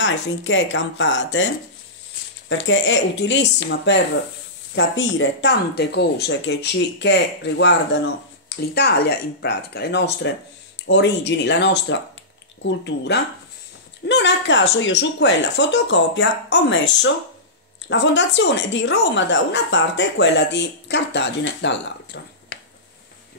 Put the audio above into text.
Finché campate, perché è utilissima per capire tante cose che riguardano l'Italia, in pratica, le nostre origini, la nostra cultura. Non a caso io su quella fotocopia ho messo la fondazione di Roma da una parte e quella di Cartagine dall'altra.